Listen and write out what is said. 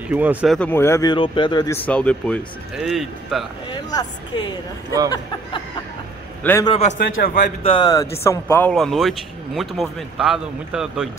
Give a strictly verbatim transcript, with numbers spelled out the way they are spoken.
Que uma certa mulher virou pedra de sal depois. Eita! É lasqueira. Vamos. Lembra bastante a vibe da, de São Paulo à noite, muito movimentado, muita doideira.